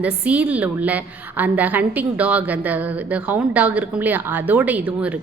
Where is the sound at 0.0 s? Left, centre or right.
Centre.